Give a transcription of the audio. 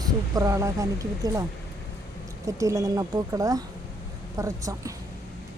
சூப்பராக அழகாக நிற்கி பற்றியெல்லாம். தொட்டியில் நின்ன பூக்களை பறித்தோம்.